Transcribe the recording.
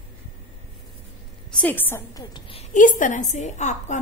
600। इस तरह से आपका।